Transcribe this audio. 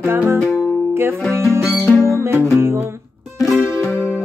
Cama, que fui tu mendigo.